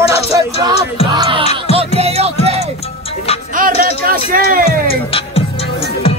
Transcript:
Ok. Arranca.